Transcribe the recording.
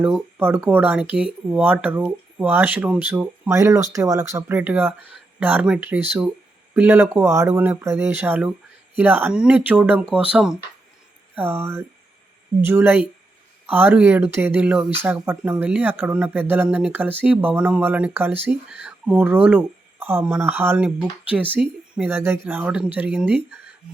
పడుకోవడానికి water, washrooms, మహిళలు వస్తే వాళ్ళకి సపరేట్గా డార్మెటరీసు, పిల్లలకు ఆడుకునే ప్రదేశాలు, ఇలా అన్నీ చూడడం కోసం జూలై 6, 7 తేదీల్లో విశాఖపట్నం వెళ్ళి అక్కడ ఉన్న పెద్దలందరినీ కలిసి, భవనం వాళ్ళని కలిసి 3 రోజులు మన హాల్ని బుక్ చేసి మీ దగ్గరికి రావడం జరిగింది.